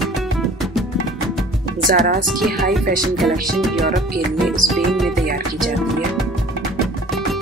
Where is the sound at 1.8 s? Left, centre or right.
Right.